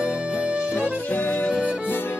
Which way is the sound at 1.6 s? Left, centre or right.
Left.